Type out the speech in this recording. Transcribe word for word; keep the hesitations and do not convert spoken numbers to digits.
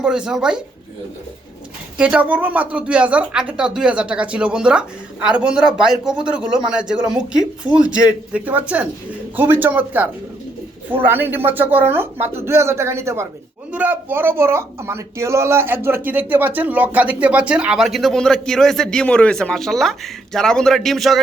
পড়বে ইসমাইল ভাই? এটা পড়বে মাত্র দুই হাজার। আগেরটা দুই হাজার টাকা ছিল বন্ধুরা। আর বন্ধুরা, বাইরের কবুতরগুলো মানে যেগুলো মুখী ফুল জেট দেখতে পাচ্ছেন, খুবই চমৎকার, ফুল রানিং ডিম বাচ্চা করানো, মাত্র দুই হাজার টাকা নিতে পারবেন। বন্ধুরা, বড় বড় মানে টেলওয়ালা একজোড়া কি দেখতে পাচ্ছেন, লক্ষা দেখতে পাচ্ছেন। আবার কিন্তু বন্ধুরা কি রয়েছে, ডিমও রয়েছে মার্শাল্লাহ। যারা বন্ধুরা ডিম সহকারে।